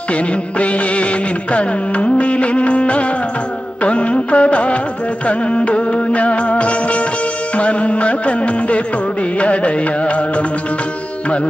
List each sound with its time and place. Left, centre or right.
0.1 s music of bollywood: left
3.8 s music: left